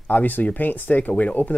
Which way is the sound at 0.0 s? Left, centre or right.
Left.